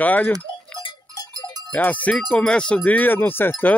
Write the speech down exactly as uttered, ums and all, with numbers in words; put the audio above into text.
É assim que começa o dia no sertão.